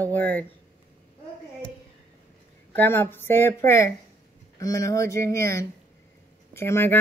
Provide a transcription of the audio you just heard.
Word. Okay. Grandma, say a prayer. I'm going to hold your hand. Okay, my grandma.